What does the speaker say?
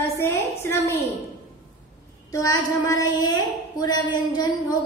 से श्रमिक। तो आज हमारा ये पूरा व्यंजन हो।